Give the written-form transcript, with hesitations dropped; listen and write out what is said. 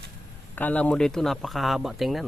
Kala mo dito napakahaba tingnan.